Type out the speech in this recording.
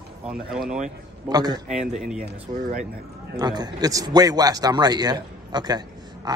On the Illinois border and the Indiana. So we're right in that. You know. It's way west. I'm right, yeah? Yeah. Okay.